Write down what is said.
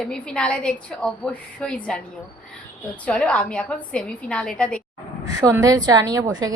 সেমিফিনালে দেখছো অবশ্যই জানিও। তো চলো আমি এখন সেমিফিনালেটা দেখ। সন্ধ্যের চা নিয়ে বসে।